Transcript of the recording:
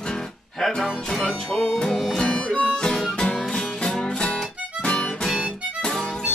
Head down to my toes.